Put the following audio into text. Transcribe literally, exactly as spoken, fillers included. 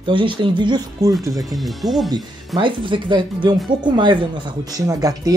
Então a gente tem vídeos curtos aqui no YouTube, mas se você quiser ver um pouco mais da nossa rotina H T.